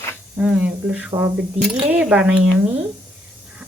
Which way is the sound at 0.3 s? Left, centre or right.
Centre.